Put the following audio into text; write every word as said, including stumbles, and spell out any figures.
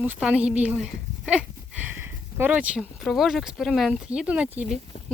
Мустанги бігли. Коротше, провожу експеримент. Їду на Тібі.